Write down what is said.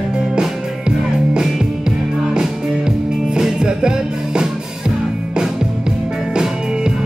Widzę ten.